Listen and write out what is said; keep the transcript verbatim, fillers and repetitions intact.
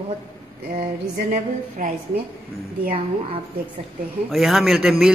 बहुत reasonable price में दिया हूँ, आप देख सकते हैं। और यहाँ मिलते मिल।